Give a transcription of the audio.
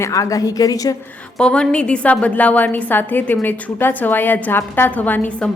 આગાહી કરી છે. પવનની દિશા બદલાવાની સાથે તેમણે છૂટાછવાયા ઝાપટા થવાની.